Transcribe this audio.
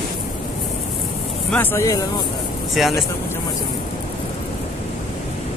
Más allá de la nota. Sí, ¿dónde está mucha más?